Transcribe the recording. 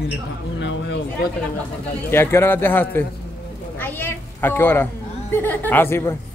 Una hoja. ¿Y a qué hora las dejaste? Ayer. ¿A qué hora? Ah, sí, pues.